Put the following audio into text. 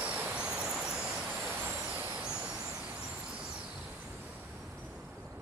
(no speech)